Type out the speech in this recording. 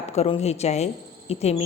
करून घ्यायची आहे. इथे मी.